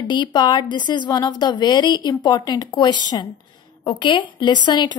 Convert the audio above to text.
D part, this is one of the very important question. Okay, listen it.